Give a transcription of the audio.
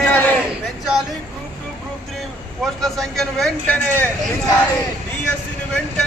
పెంచాలి. Group 2, group 3 పోస్టుల సంఖ్యను వెంటనే, డిఎస్సిని వెంటనే.